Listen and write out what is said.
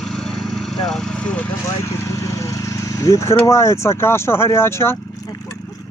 Так, все, давайте будемо. Відкривається каша гаряча.